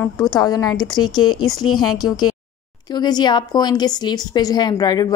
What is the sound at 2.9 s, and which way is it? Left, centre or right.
A woman's voice, centre.